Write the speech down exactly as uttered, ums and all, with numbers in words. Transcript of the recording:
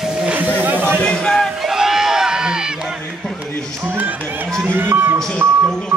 Pak de eerste stoel, de laatste deur, voorstel.